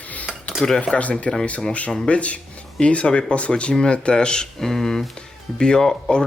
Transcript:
które w każdym tiramisu muszą być. I sobie posłodzimy też bio.